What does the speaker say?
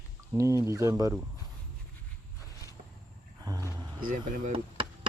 Ni design baru. Design paling baru.